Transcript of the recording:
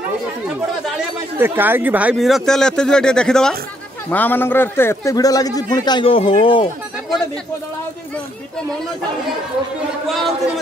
ଏ କାହିଁକି ଭାଇ ବିରକ୍ତ ହେଲେ ଏତେ ଜୋରେ? ଟିକେ ଦେଖିଦବା। ମା ମାନଙ୍କର ଏତେ ଏତେ ଭିଡ଼ ଲାଗିଛି, ପୁଣି କାହିଁକି? ଓହୋ। ସେପଟେ ଦୀପ ଜଳା ହଉଛି, ଦୀପ ମନ। କୁହା ହଉଛି।